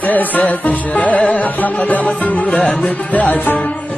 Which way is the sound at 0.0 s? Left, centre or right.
Left.